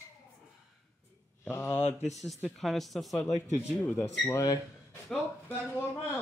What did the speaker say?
This is the kind of stuff I like to do. That's why. Nope, back 1 mile.